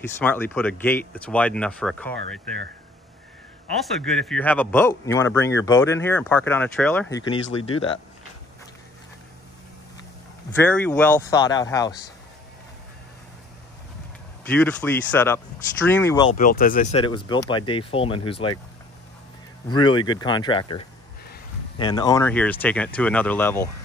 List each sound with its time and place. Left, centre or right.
0.2 s speech: centre
4.0 s speech: centre
7.7 s speech: centre
10.5 s speech: centre
14.4 s speech: centre
16.3 s speech: left
19.7 s speech: centre